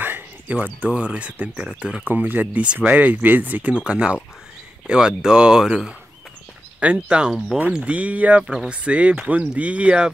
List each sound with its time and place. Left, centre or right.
0.0 s cricket: right
0.6 s speech: right
2.0 s speech: right
2.6 s speech: right
3.7 s speech: right
6.8 s speech: right